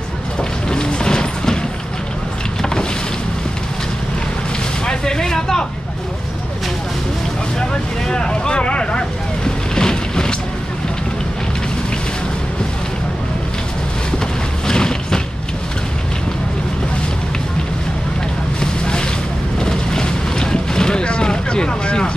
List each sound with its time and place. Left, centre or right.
0.4 s a sound: centre
2.6 s vehicle: centre
4.8 s vehicle: centre
7.7 s boat: left
14.7 s a sound: centre
18.6 s boat: left